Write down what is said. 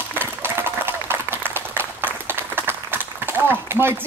Oh, my